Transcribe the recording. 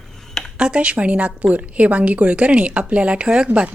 आकाशवाणी नागपूर, हेमांगी कुलकर्णी आपल्याला ठळक बातम्या.